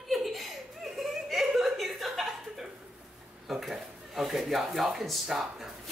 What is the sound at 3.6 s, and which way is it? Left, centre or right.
Speech, centre.